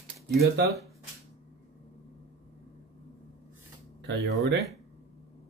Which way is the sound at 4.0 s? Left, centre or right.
Right.